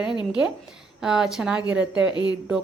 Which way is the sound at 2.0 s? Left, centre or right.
Centre.